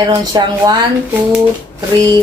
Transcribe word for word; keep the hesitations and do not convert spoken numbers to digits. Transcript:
Meron siyang one, two, three,